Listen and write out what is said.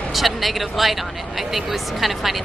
Shed a negative light on it. I think was kind of finding